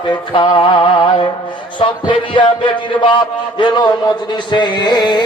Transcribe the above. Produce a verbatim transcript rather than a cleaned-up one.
অপেক্ষায়। সব ফেলিয়া বেটির বাপ এলো মজলিসে।